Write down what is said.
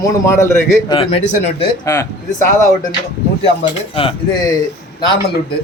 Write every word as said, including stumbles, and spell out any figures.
மூணு மாடல் இருக்கு. இது மெடிசன் வுட்டு, ஆ. இது சாதா வுட்டு நூற்றி ஐம்பது, ஆ. இது நார்மல் வுட்டு.